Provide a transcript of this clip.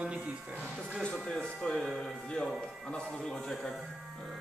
Никитская. Ты скажи, что ты с той сделал, она служила у тебя как